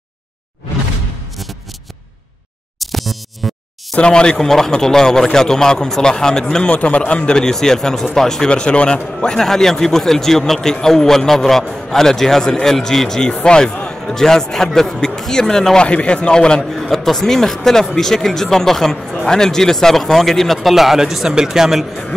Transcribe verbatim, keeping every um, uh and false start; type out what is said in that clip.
السلام عليكم ورحمة الله وبركاته، معكم صلاح حامد من مؤتمر MWC ألفين وستة عشر في برشلونة، وإحنا حاليا في booth LG وبنلقي أول نظرة على جهاز ال جي جي خمسة. الجهاز تحدث بكثير من النواحي، بحيث انه اولا التصميم اختلف بشكل جدا ضخم عن الجيل السابق، فهون قاعدين نطلع على جسم بالكامل.